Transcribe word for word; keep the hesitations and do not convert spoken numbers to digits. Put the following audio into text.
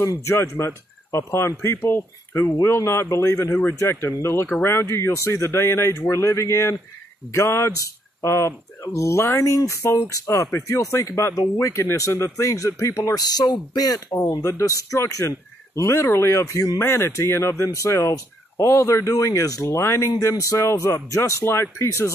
Judgment upon people who will not believe and who reject him. Now look around you, you'll see the day and age we're living in. God's uh, lining folks up. If you'll think about the wickedness and the things that people are so bent on, the destruction literally of humanity and of themselves, all they're doing is lining themselves up, just like pieces.